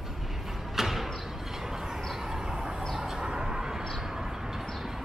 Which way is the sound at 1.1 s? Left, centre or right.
Centre.